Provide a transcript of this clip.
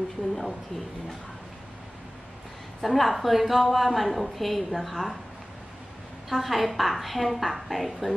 ชุ่มชื้นโอเคเลยนะคะ สำหรับเฟิร์นก็ว่ามันโอเคอยู่นะคะ ถ้าใครปากแห้งปากแตกเฟิร์น